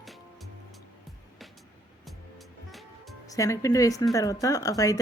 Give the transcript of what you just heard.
శనగపిండి వేసిన తర్వాత ఒక 5